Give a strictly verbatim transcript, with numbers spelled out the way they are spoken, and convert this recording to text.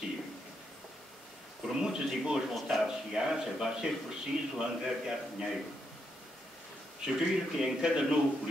Por muitas e boas vontades que haja, vai ser preciso angariar dinheiro. Sugiro que em cada núcleo